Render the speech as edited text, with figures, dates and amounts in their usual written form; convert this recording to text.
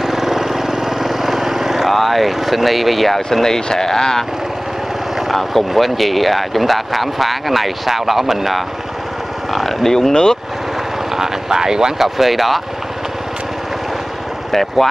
Rồi Sunny bây giờ Sunny sẽ cùng với anh chị chúng ta khám phá cái này, sau đó mình đi uống nước tại quán cà phê đó. Đẹp quá.